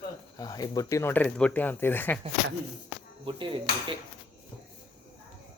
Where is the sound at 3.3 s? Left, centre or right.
Centre.